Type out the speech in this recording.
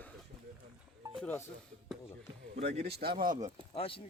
Şurası. Bura giriş değil mi abi? Ha şimdi.